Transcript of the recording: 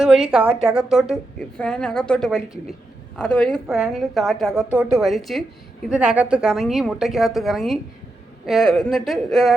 അതുവഴി കാറ്റകത്തോട്ട്, ഫാൻ അകത്തോട്ട് വലിക്കില്ലേ, അതുവഴി ഫാനിൽ കാറ്റകത്തോട്ട് വലിച്ച് ഇതിനകത്ത് കറങ്ങി മുട്ടയ്ക്കകത്ത് കറങ്ങി എന്നിട്ട്.